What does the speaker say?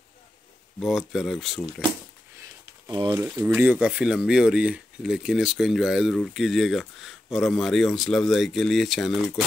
बहुत प्यारा सूट है। और वीडियो काफ़ी लंबी हो रही है, लेकिन इसको एंजॉय ज़रूर कीजिएगा और हमारी हौसला अफजाई के लिए चैनल को।